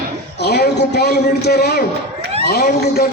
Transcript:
ఆవుకు పాలు పెడితే రావు, ఆవుకు.